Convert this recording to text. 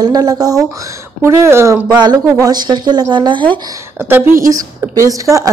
ना लगा हो, पूरे बालों को वॉश करके लगाना है, तभी इस पेस्ट का।